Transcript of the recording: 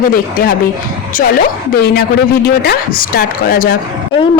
দেখতে হবে। চলো দেরি না করে ভিডিওটা স্টার্ট করা যাক। এই।